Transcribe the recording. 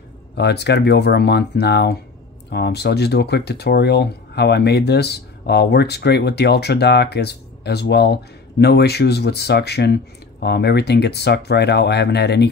It's got to be over a month now. So I'll just do a quick tutorial how I made this. Works great with the UltraDock as well. No issues with suction. Everything gets sucked right out. I haven't had any